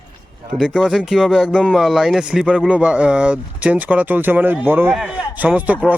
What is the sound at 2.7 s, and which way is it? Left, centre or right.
Speech, centre.